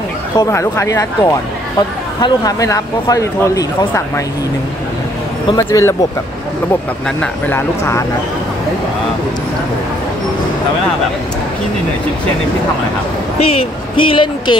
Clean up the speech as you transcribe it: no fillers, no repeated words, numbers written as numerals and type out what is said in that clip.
โทรไปหาลูกค้าที่นัดก่อนพอถ้าลูกค้าไม่รับก็ค่อยโทร lead เขาสั่งมาอีกทีนึง มันจะเป็นระบบแบบนั้นอะเวลาลูกค้านัด แล้วเวลาแบบพี่เหนื่อยๆเครียดๆนี่พี่ทำอะไรครับ พี่เล่นเก